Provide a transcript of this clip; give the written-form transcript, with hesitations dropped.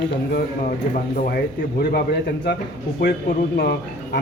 धनगर जे बांधव आहेत ते भोळे बाबळे आहेत, त्यांचा उपयोग करून.